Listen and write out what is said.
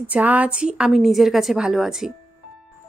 যা আছি আমি নিজের কাছে ভালো আছি।